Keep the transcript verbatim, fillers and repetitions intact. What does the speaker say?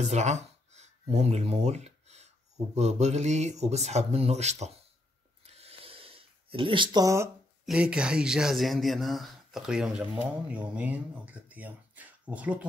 المزرعة مو من المول، وبغلي وبسحب منه قشطة. القشطة ليك هي جاهزة عندي أنا تقريبا مجمعهم يومين أو ثلاثة أيام، وبخلطهم.